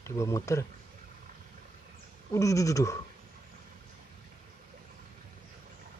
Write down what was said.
Dibawa muter. Uduh, duh, duh, duh.